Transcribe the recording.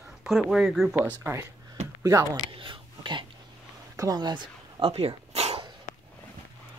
Put it where your group was. Alright, we got one. Okay. Come on, guys. Up here.